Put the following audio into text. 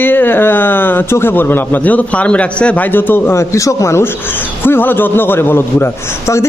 চোখে পড়বেন আপনার, যেহেতু ফার্মে রাখছে ভাই, যেহেতু কৃষক মানুষ, খুবই ভালো যত্ন করে বলদগুলা। তো।